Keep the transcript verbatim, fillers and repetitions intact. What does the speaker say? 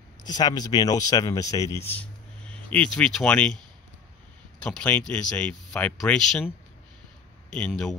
This happens to be an oh seven Mercedes E three twenty. Complaint is a vibration in the